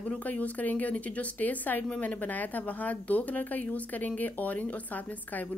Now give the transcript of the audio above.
Blue का use करेंगे और नीचे जो स्टेज साइड में मैंने बनाया था वहाँ दो कलर का यूज़ करेंगे, ऑरेंज और साथ में स्काई ब्लू।